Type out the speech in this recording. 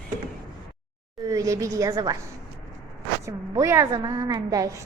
Öyle bir yazı var. Şimdi bu yazını mən dəyişdirəm.